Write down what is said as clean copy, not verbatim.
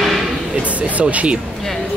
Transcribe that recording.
It's so cheap. Yeah.